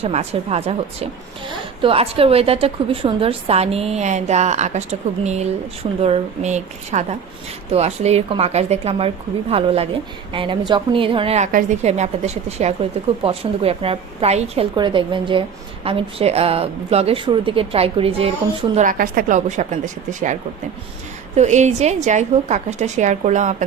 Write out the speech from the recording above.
মাছের ভাজা হচ্ছে। তো আজকের ওয়েদারটা খুবই সুন্দর, সানি অ্যান্ড আকাশটা খুব নীল, সুন্দর মেঘ সাদা। তো আসলে এরকম আকাশ দেখলে আমার খুবই ভালো লাগে। অ্যান্ড আমি যখনই এই ধরনের আকাশ দেখি আমি আপনাদের সাথে শেয়ার করতে খুব পছন্দ করি। আপনারা প্রায়ই খেয়াল করে দেখবেন যে আমি ব্লগের শুরুর দিকে ট্রাই করি যে এরকম সুন্দর আকাশ থাকলে অবশ্যই আপনাদের সাথে শেয়ার করতে। তো এই যে যাই হোক, আকাশটা শেয়ার করলাম আপনাদের।